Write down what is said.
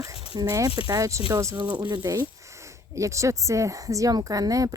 Не питаючи дозволу у людей. Якщо це зйомка не